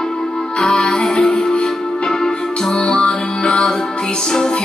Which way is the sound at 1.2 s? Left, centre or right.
Left.